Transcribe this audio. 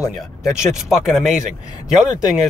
You, that shit's fucking amazing. The other thing is,